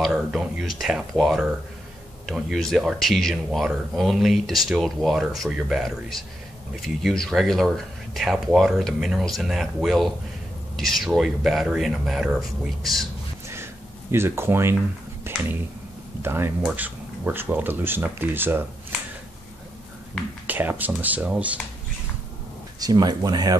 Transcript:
Water, don't use tap water, don't use the artesian water, only distilled water for your batteries. If you use regular tap water, the minerals in that will destroy your battery in a matter of weeks. Use a coin, a penny, dime works well to loosen up these caps on the cells. So you might want to have